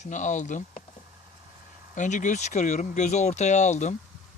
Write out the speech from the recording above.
Şunu aldım. Önce göz çıkarıyorum. Gözü ortaya aldım.